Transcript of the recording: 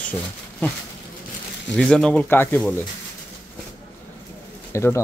Reasonable কাকে বলে? এটা।